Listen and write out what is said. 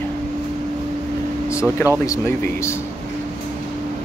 So look at all these movies.